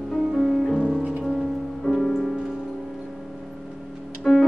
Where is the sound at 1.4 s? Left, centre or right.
Centre.